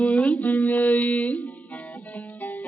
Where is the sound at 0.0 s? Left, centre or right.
Left.